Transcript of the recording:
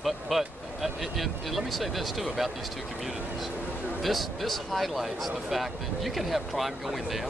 But let me say this too about these two communities. This highlights the fact that you can have crime going down.